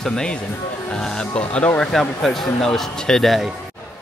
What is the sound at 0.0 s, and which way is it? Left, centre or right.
Speech, centre.